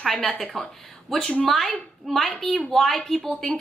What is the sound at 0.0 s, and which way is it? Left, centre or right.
A woman's voice, centre.